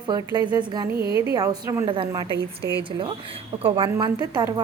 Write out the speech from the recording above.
Fertilisers కానీ ఏది అవసరం ఉండదు అనమాట ఈ స్టేజ్లో. ఒక 1 మంత్ తర్వాత.